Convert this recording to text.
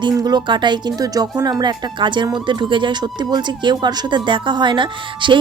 দিনগুলো কাটাই, কিন্তু যখন আমরা একটা কাজের মধ্যে ঢুকে যাই, সত্যি বলছি কেউ কারোর সাথে দেখা হয় না। সেই।